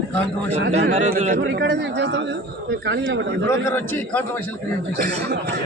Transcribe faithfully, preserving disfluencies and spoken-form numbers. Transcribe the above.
Controversial broker వచ్చి controversial create చేసింది.